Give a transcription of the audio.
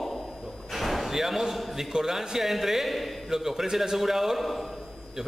Digamos, discordancia entre lo que ofrece el asegurador.